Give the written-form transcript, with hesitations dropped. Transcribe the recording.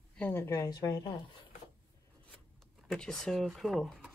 And it dries right off, which is so cool.